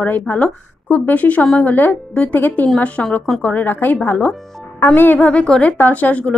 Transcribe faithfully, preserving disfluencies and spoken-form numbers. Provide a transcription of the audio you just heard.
করাই ভালো। খুব বেশি সময় হলে দুই থেকে তিন মাস সংরক্ষণ করে রাখাই ভালো। আমি এভাবে করে তালশাঁসগুলো।